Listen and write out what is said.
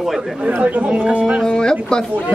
もうやっぱ。